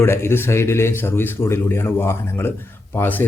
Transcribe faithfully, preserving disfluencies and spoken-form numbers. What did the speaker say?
ഇരു സൈഡിലെയും സർവീസ് റോഡിലൂടെയാണ് വാഹനങ്ങൾ പാസ്.